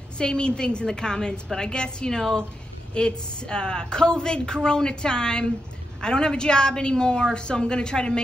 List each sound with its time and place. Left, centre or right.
0.2 s a woman's voice: left